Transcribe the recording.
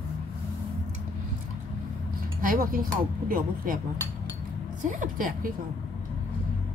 ไผว่ากินข้าวผู้เดียวบ่แซ่บวะ แซ่บแซ่บคือเก่า